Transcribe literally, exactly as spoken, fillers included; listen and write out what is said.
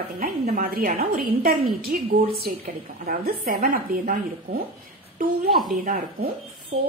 பார்த்தீங்கன்னா இந்த மாதிரியான ஒரு intermediate gold state கிடைக்கும். அதாவது செவன் அப்படியே தான் இருக்கும், டூவும் அப்படியே தான் இருக்கும், ஃபோர்.